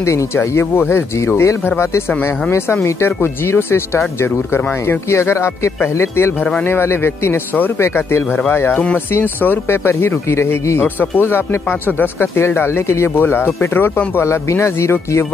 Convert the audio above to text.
देनी चाहिए वो है जीरो। तेल भरवाते समय हमेशा मीटर को जीरो से स्टार्ट जरूर करवाएं, क्योंकि अगर आपके पहले तेल भरवाने वाले व्यक्ति ने 100 रुपए का तेल भरवाया तो मशीन 100 रुपए पर ही रुकी रहेगी। और सपोज आपने 510 का तेल डालने के लिए बोला तो पेट्रोल पंप वाला बिना जीरो किए।